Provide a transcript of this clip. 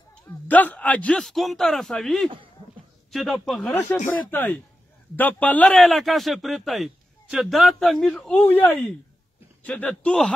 دغ عاجز قوم ته رسوي چې د په غره شي پرېتی، د په لرې علاقه شي پرېتی، چې دا ته میږ وویایي چې د تو.